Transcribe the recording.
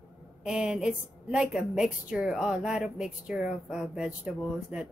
And it's like a mixture, a lot of mixture of vegetables that